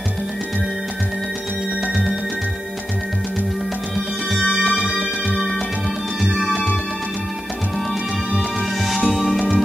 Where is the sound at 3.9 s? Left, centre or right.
Centre.